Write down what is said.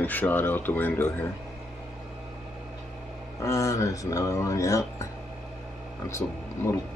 Shot out the window here. There's another one, yeah. That's a little